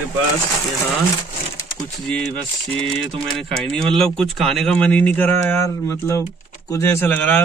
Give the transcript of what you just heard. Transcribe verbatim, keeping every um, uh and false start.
मेरे पास यहाँ कुछ ये बस ये, ये तो मैंने खाई नहीं, मतलब कुछ खाने का मन ही नहीं करा यार, मतलब कुछ ऐसा लग रहा है।